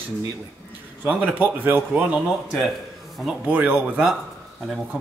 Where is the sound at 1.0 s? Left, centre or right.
Right.